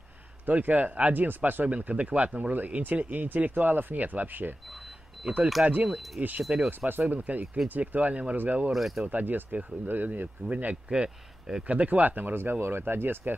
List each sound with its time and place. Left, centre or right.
0.5 s speech: right
5.9 s speech: centre
6.5 s speech: right
8.7 s speech: centre
9.0 s speech: right
10.9 s speech: centre
11.6 s speech: right
12.4 s speech: right